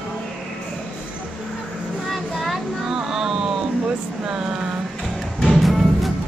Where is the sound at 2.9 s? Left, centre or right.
Centre.